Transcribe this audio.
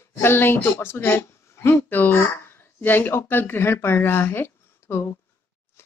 कल नहीं तो परसों जाए, तो जाएंगे। और कल ग्रहण पड़ रहा है तो।